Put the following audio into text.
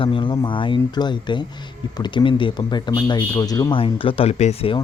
సమయంలో మా ఇంట్లో అయితే ఇప్పటికీ మేము దీపం పెట్టమండి. 5 రోజులు మా ఇంట్లో తలుపేసే.